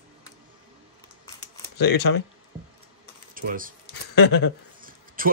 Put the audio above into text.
Is that your tummy? Twas.